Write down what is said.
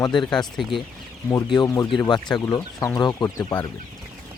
আমাদের কাছ থেকে মুরগি ও মুরগির বাচ্চাগুলো সংগ্রহ করতে পারবেন।